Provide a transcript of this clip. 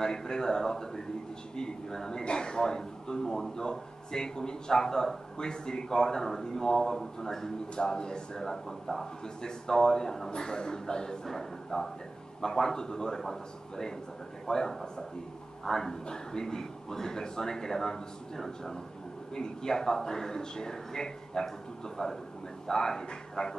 Ripresa della lotta per i diritti civili, prima in America e poi in tutto il mondo, si è incominciato, questi ricordi hanno di nuovo avuto una dignità di essere raccontati, queste storie hanno avuto la dignità di essere raccontate, ma quanto dolore, quanta sofferenza, perché poi erano passati anni, quindi molte persone che le avevano vissute non c'erano più, e quindi chi ha fatto le ricerche e ha potuto fare documentari, raccontare.